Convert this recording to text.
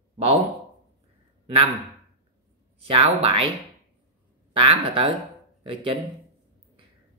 4 5 6 7 8 là tới 9.